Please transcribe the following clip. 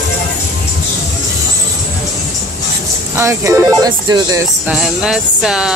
Okay, let's do this then. Let's